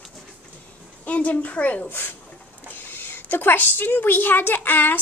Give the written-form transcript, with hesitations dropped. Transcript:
And improve. The question we had to ask.